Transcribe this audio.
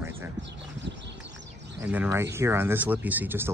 Right there. And then right here on this lip, you see just a